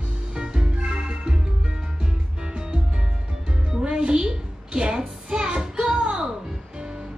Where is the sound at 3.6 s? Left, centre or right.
Right.